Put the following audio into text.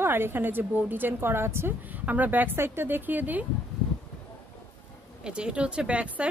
আর এখানে যে বউ ডিজাইন করা আছে, আমরা ব্যাক সাইডটা দেখিয়ে দিই। এই যে এটা হচ্ছে ব্যাক সাইড।